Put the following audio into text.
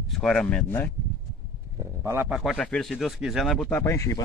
Escoramento, né? Pra lá pra quarta-feira, se Deus quiser, nós botar pra encher, pra